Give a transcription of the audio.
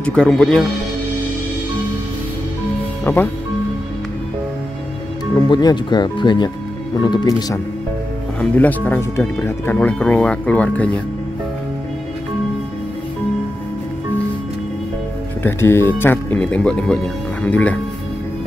Juga rumputnya apa? Rumputnya juga banyak menutupi nisan. Alhamdulillah sekarang sudah diperhatikan oleh keluarganya. Sudah dicat ini tembok-temboknya. Alhamdulillah.